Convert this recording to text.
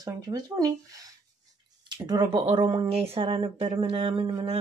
እንጂ ብዙ እኔ ድሮ በኦሮሞኛ ይሰራ ነበር ምናምን ምናምን።